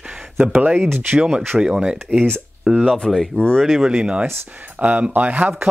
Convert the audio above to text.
The blade geometry on it is lovely, really, really nice. I have cut